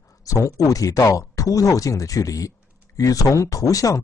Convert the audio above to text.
从物体到凸透镜的距离与从图像。